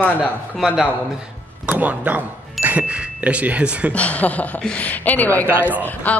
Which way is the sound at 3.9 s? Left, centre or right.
Left.